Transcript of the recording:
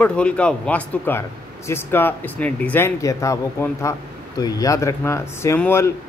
Hall का वास्तुकार जिसका इसने डिजाइन किया था वो कौन था? तो याद रखना सैमुअल।